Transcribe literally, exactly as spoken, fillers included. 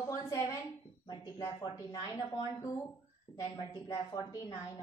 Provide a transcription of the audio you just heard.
Upon seven multiply forty nine upon two, then multiply forty nine.